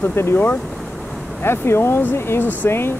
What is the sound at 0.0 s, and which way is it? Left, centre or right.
Speech, left.